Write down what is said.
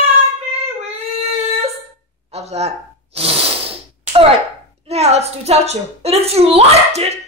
Happy Wheels. How's that? Alright, now let's do Tacho. And if you liked it,